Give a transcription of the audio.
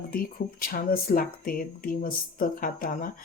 अगदी खूप छानच लागते, अगदी मस्त खाताना.